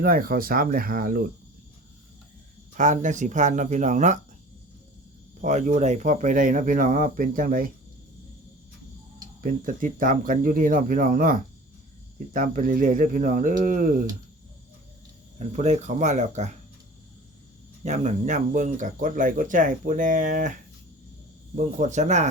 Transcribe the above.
น้อยเข้าสามและห้าหลุด ผ่านจังสิผ่านเนาะพี่น้องเนาะ พออยู่ได้พอไปได้เนาะพี่น้องเนาะ เป็นจังได เป็นตาติดตามกันอยู่ดีเนาะพี่น้องเนาะ ติดตามไปเรื่อยๆเด้อพี่น้องเด้อ อันผู้ใดเข้ามาแล้วกะ ยามนั้นยามเบิ่งกะกดไลค์กดแชร์ให้ปู่แหน่ เบิ่งโฆษณา